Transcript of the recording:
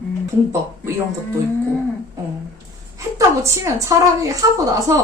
동법 뭐 이런 것도 있고 했다고 치면 차라리 하고 나서.